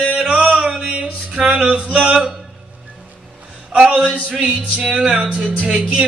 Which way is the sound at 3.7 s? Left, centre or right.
Centre.